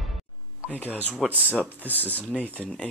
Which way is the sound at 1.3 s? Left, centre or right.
Right.